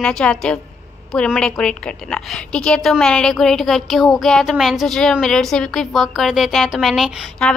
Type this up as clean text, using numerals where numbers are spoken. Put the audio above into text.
चाहते हो पूरे में डेकोरेट कर देना, ठीक है। तो मैंने डेकोरेट करके हो गया, तो मैंने सोचा चलो मिरर से भी कुछ वर्क कर देते हैं। तो मैंने यहाँ।